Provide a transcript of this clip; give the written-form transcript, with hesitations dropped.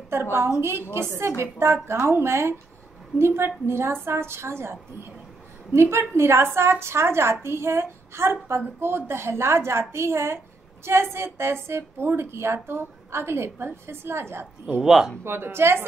तर पाऊंगी किससे विपदा गाऊं मैं, निपट निराशा छा जाती है, निपट निराशा छा जाती है, हर पग को दहला जाती है, जैसे तैसे पूर्ण किया तो अगले पल फिसला जाती है। वाह। जैसे।